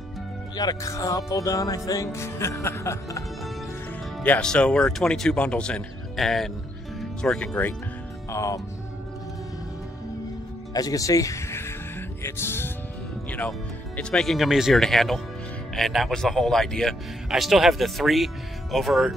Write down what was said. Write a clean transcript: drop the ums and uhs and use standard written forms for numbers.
We got a couple done, I think. Yeah, so we're 22 bundles in and it's working great. As you can see, it's, you know, it's making them easier to handle, and that was the whole idea. I still have the three over.